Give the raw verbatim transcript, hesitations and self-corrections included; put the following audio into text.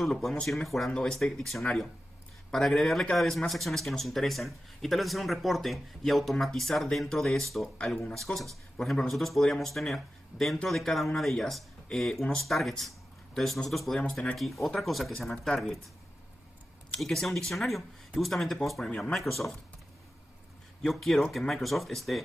Lo podemos ir mejorando este diccionario para agregarle cada vez más acciones que nos interesen y tal vez hacer un reporte y automatizar dentro de esto algunas cosas. Por ejemplo, nosotros podríamos tener dentro de cada una de ellas eh, unos targets. Entonces nosotros podríamos tener aquí otra cosa que se llama target y que sea un diccionario. Y justamente podemos poner, mira, Microsoft. Yo quiero que Microsoft esté.